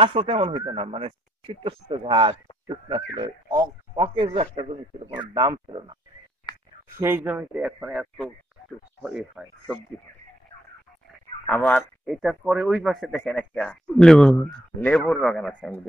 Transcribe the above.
ঘাসও তেমন হইতো না, মানে ছোট্ট ছোট্ট ঘাস, শুকনা ছিল, অকেজো একটা জমি ছিল, কোনো দাম ছিল না। সেই জমিতে এখন এত হয়, সবজি হয়। আবার এটার পরে ওই পাশে দেখেন একটা লেবুর বাগান আছে, আমি।